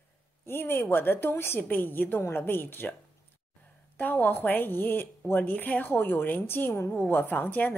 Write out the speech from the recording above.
因为我的东西被移动了位置。当我怀疑我离开后有人进入我房间的。